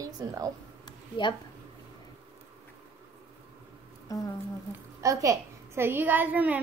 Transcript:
Reason though. Yep. Okay, so you guys remember.